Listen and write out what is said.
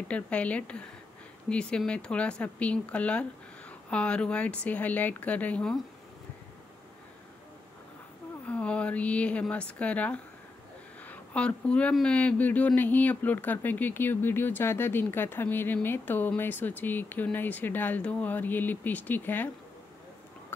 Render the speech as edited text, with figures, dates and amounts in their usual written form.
Palette, जिसे मैं थोड़ा सा पिंक कलर और वाइट से हाईलाइट कर रही हूँ। और ये है मस्करा। और पूरा मैं वीडियो नहीं अपलोड कर पाई क्योंकि ये वीडियो ज़्यादा दिन का था मेरे में, तो मैं सोची क्यों ना इसे डाल दूँ। और ये लिपस्टिक है।